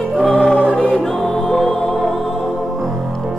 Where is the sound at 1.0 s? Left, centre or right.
Centre.